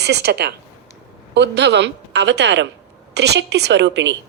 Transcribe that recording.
విశిష్టత: ఉద్భవం, అవతారం, త్రిశక్తి స్వరూపిణి.